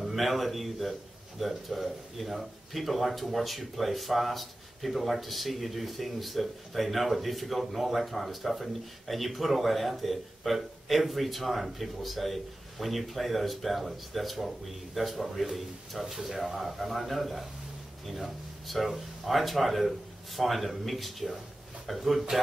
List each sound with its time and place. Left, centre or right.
0.0 s speech: centre